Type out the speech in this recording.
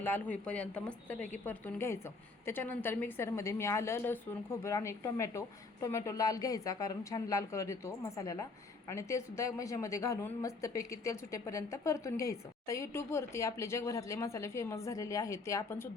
लाल होईपर्यंत मस्तपैकी परतून घ्यायचं. त्याच्यानंतर मिक्सरमध्ये मी आलं, लसूण, खोबरं आणि एक टोमॅटो लाल घ्यायचा, कारण छान लाल कलर येतो मसाल्याला. आणि ते सुद्धा ह्याच्यामध्ये घालून मस्तपैकी तेल सुटेपर्यंत परतून घ्यायचं. आता यूट्यूबवरती आपले जगभरातले मसाले फेमस झालेले आहेत, ते आपण सुद्धा.